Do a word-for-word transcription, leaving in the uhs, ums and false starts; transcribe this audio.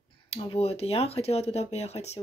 Вот, я хотела туда поехать.